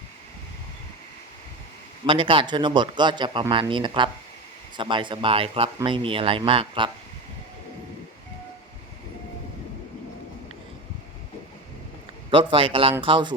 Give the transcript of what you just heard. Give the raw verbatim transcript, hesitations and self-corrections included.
บรรยากาศชนบทก็จะประมาณนี้นะครับ สบายๆครับไม่มีอะไรมากครับ รถไฟกำลังเข้าสู่